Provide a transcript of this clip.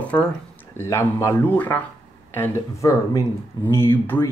Offer La Malura and Vermin New Breed.